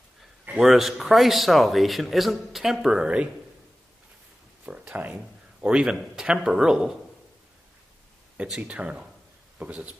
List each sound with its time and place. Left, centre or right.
0.5 s a man's voice: centre
0.7 s speech: centre
4.6 s speech: centre
8.4 s speech: centre